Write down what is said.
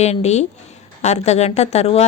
అర్ధగంట తరువాత.